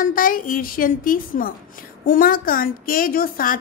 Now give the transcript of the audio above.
ईर्ष्यन्ति स्म। उमाकांत के जो साथी।